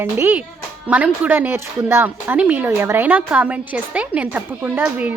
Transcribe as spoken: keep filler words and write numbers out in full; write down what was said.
అండి, మనం కూడా నేర్చుకుందాం అని మీలో ఎవరైనా కామెంట్ చేస్తే నేను తప్పకుండా వీళ్ళు.